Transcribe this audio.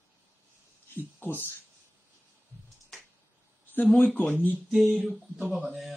引っ越す。で、もう一個似ている言葉がね、